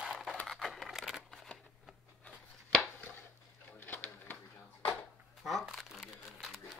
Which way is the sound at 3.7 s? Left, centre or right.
Left.